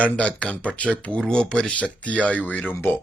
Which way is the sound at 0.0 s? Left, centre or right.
Left.